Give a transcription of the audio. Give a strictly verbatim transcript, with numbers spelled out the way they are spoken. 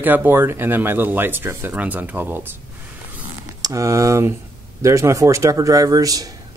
Breakout board, and then my little light strip that runs on twelve volts. Um, there's my four stepper drivers.